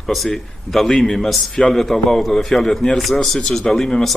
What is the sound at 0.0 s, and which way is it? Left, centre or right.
A man's voice, centre.